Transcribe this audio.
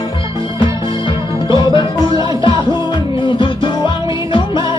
Kau berulang tahun, ku tuang minuman.